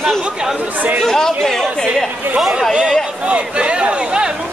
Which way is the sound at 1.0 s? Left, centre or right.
Centre.